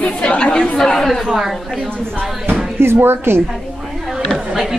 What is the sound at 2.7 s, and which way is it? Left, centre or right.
Speech, right.